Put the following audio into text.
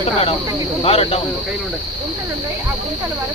గుంటలు ఉన్నాయి. ఆ గుంటల వరకు.